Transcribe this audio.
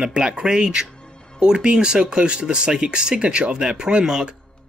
The Black Rage, or would being so close to the psychic signature of their Primarch